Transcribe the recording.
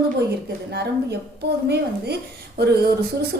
போய் இருக்குது. நரம்பு எப்போதுமே வந்து ஒரு ஒரு சுறுசுறுப்பு.